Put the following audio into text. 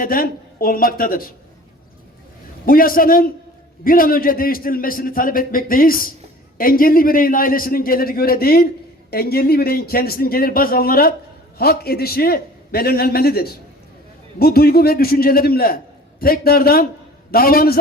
Neden olmaktadır. Bu yasanın bir an önce değiştirilmesini talep etmekteyiz. Engelli bireyin ailesinin geliri göre değil, engelli bireyin kendisinin gelir baz alınarak hak edişi belirlenmelidir. Bu duygu ve düşüncelerimle tekrardan davanıza